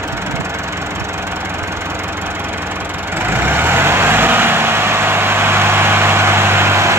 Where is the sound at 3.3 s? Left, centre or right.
Right.